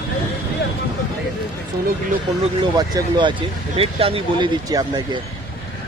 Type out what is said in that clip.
16 kilo 15 kilo বাচ্চাগুলো আছে। রেটটা আমি বলে দিচ্ছি আপনাকে।